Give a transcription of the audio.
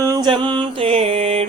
தஞ்சம்.